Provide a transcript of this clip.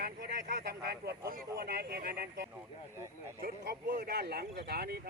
ก็ได้เข้าทำการตรวจค้นตัวนายเอกอนันต์ ชุด cover ด้านหลังสถานี